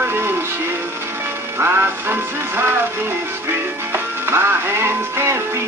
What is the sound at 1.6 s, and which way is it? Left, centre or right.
Music, right.